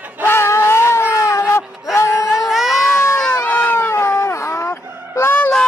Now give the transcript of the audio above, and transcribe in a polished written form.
La la la la.